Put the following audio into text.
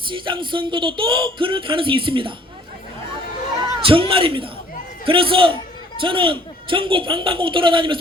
시장 선거도 또 그럴 가능성이 있습니다. 정말입니다. 그래서 저는 전국 방방곡 돌아다니면서.